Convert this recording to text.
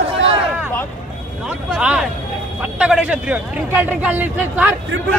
కొత్త quotation. Twinkle twinkle little star.